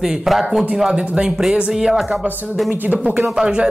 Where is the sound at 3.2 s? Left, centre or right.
Centre.